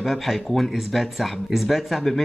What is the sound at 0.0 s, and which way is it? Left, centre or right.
Speech, centre.